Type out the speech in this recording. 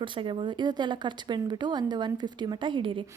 ಆಗಿರ್ಬೋದು, ಇದಕ್ಕೆಲ್ಲ ಖರ್ಚು ಬಂದುಬಿಟ್ಟು ಒಂದು 150 ಮಟ್ಟ ಹಿಡೀರಿ.